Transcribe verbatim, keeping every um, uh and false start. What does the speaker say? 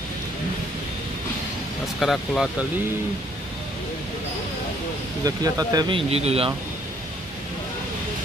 As caraculatas ali. Isso aqui já tá até vendido já.